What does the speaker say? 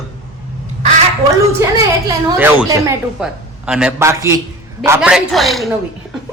આ ઓલું છે ને એટલે નો એવું છે. પ્લેમેટ ઉપર. અને બાકી આપણે બે ગાડી છોડેલી નવી.